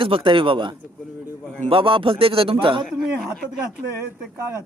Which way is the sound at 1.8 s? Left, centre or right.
Right.